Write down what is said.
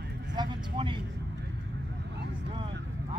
720. Good.